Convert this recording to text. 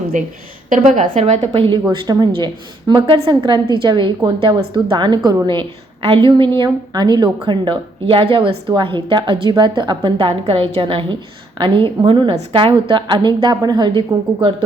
समजेल. तर बघा, सर्वात पहिली गोष्ट म्हणजे मकर संक्रांतीच्या वेळी कोणत्या वस्तू दान करू नये. ॲल्युमिनियम आणि लोखंड या ज्या वस्तू आहेत त्या अजिबात आपण दान करायच्या नाही. आणि म्हणूनच काय होतं, अनेकदा आपण हळदी कुंकू करतो.